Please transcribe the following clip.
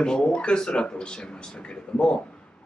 もオーケストラとおっしゃいましたけれども。